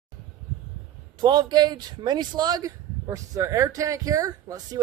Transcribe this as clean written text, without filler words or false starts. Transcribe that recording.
12 gauge mini slug versus our air tank here. Let's see what